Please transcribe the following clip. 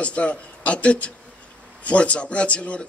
Asta atât forța brațelor.